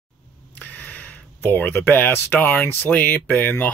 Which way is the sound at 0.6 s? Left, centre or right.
Left.